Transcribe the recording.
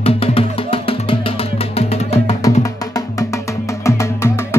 (no speech)